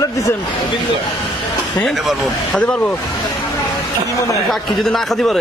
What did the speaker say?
দিচ্ছেন? হ্যাঁ, খাতে পারবো। সাক্ষী যদি না খাতে পারে।